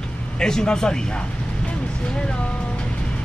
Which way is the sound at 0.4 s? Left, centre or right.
Centre.